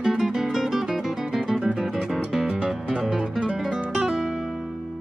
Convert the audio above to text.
(no speech)